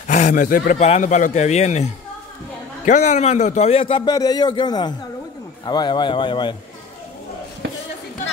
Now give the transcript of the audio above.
Ah, me estoy preparando para lo que viene. ¿Qué onda, Armando? ¿Todavía estás verde ahí o qué onda? Ah, vaya, vaya, vaya, vaya.